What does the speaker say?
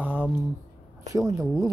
Feeling a little